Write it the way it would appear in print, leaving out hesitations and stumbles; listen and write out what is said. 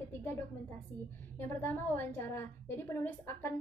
Ketiga, dokumentasi. Yang pertama, wawancara. Jadi penulis akan